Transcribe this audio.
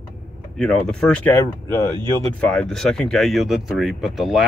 You know, the first guy yielded 5, the second guy yielded 3, but the